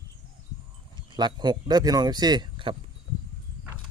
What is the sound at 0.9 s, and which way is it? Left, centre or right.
Speech, centre.